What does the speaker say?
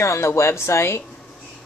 On the website.